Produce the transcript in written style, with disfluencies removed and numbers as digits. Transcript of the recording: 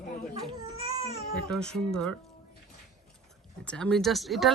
এটাও সুন্দর। আচ্ছা, আমি জাস্ট এটা।